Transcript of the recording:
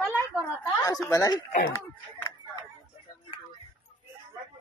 Balay, Gorota? Ah, sa balay.